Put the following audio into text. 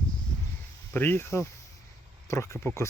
Приїхав, трохи покосив.